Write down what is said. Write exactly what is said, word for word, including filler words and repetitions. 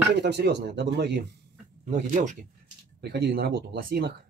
Нарушения там серьезные, дабы многие, многие девушки приходили на работу в лосинах,